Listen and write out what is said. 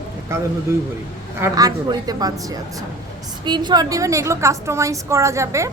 কাদের হলো 2 ভরি, 8 ভরিতে পাচ্ছি। আচ্ছা, স্ক্রিনশট দিবেন, এগুলো কাস্টমাইজ করা যাবে।